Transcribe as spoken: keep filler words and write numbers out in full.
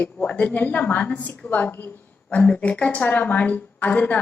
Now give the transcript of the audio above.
ಅದನ್ನೆಲ್ಲ ಮಾನಸಿಕವಾಗಿ ಒಂದು ಲೆಕ್ಕಾಚಾರ ಮಾಡಿ ಅದನ್ನ.